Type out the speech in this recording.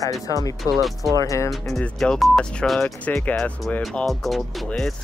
Had his homie pull up for him in this dope ass truck, sick ass whip, all gold blitz.